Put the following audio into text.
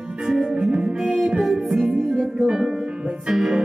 着與你不止一個，為着。